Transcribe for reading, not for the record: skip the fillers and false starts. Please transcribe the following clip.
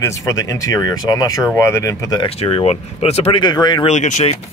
Is for the interior, so I'm not sure why they didn't put the exterior one, but it's a pretty good grade, really good shape.